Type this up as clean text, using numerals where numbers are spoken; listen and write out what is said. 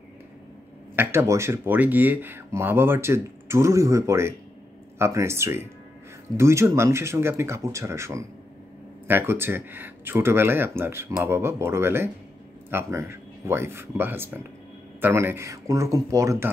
একটা বয়সের পরে গিয়ে মা বাবার চেয়ে জরুরি হয়ে পড়ে আপনার স্ত্রী। দুইজন মানুষের সঙ্গে আপনি কাপড় ছাড়া শোন, এক হচ্ছে ছোটবেলায় আপনার মা বাবা, বড়বেলায় আপনার ওয়াইফ বা হাজব্যান্ড। তার মানে কোনো রকম পর্দা।